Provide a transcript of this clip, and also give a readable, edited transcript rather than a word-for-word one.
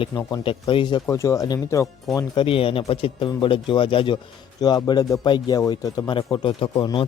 માલિકનો કોન્ટેક્ટ કરી શકો છો. અને મિત્રો, ફોન કરીએ અને પછી જ તમે બળદ જોવા જાજો. જો આ બળદ અપાઈ ગયા હોય તો તમારે ખોટો ધક્કો ન.